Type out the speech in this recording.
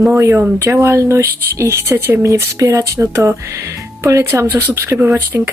Moją działalność i chcecie mnie wspierać, no to polecam zasubskrybować ten